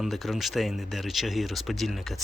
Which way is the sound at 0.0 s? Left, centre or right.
Centre.